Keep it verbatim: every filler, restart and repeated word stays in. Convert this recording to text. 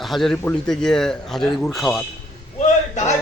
হাজারিপল্লিতে গিয়ে হাজারি গুড় খাওয়ার।